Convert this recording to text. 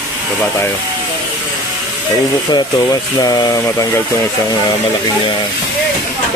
Baba tayo. Nabubuksan na to once na matanggal tong isang malaking